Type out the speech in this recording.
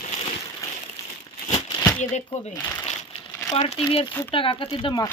ये देखो बे, party wear सूटां का कति धमाका।